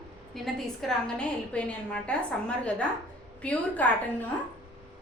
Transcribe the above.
నిన్న తీసుకురాగానే వెళ్ళిపోయినాయి అనమాట. సమ్మర్ కదా, ప్యూర్ కాటన్.